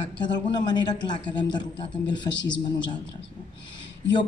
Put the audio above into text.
Que d'alguna manera, clar, que vam derrotar també el feixisme nosaltres. No? Jo